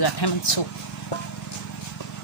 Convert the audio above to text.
อดให้มันสุก